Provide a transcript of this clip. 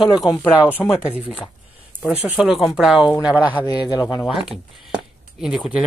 Solo he comprado, son muy específicas. Por eso solo he comprado una baraja de los Banoba Hacking. Indiscutiblemente.